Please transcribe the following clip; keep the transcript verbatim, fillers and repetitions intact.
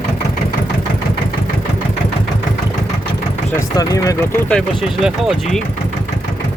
Przestawimy go tutaj, bo się źle chodzi.